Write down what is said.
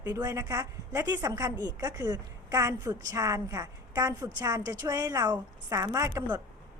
ไปด้วยนะคะ และที่สำคัญอีกก็คือการฝึกฌานค่ะ การฝึกฌานจะช่วยให้เราสามารถกำหนด